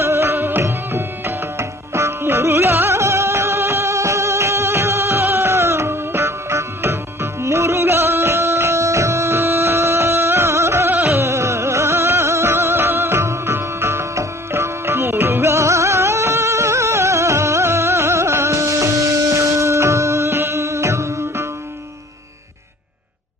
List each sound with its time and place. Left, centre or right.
0.0 s music: right
3.0 s music: right